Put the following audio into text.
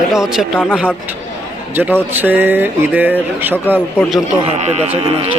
এটা হচ্ছে টানা হাট, যেটা হচ্ছে ঈদের সকাল পর্যন্ত হাটে বেচা কেনা।